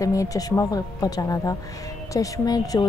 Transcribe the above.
में ये चश्मा पहुंचाना था। चश्मे जो।